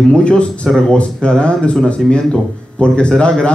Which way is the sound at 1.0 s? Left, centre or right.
Left.